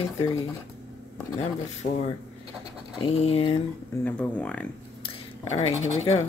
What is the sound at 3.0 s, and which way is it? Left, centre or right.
Speech, left.